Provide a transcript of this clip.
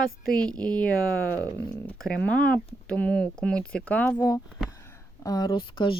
І крема, тому кому цікаво, розкажу.